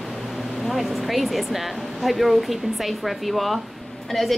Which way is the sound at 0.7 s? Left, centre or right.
Centre.